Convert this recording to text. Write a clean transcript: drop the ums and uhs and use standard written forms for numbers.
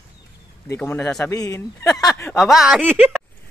Di ko muna sasabihin. Bye-bye!